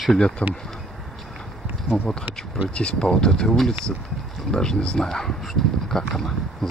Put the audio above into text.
Еще летом. Ну вот, хочу пройтись по вот этой улице. Даже не знаю, как она.